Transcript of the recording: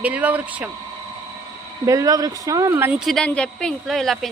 బిల్వ వృక్షం మంచిదని చెప్పి ఇంట్లో ఇలా.